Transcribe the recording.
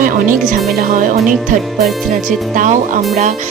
অনেক ঝামেলা হয়, অনেক থার্ড পার্সন আছে, তাও আমরা।